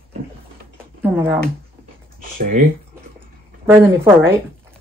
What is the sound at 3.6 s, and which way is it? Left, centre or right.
Speech, centre.